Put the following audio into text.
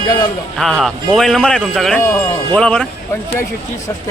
हा, mobile number आहे तुमच्याकडे? हो. बोला बरं. 8530.